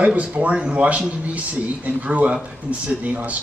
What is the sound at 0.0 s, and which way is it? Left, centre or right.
Speech, right.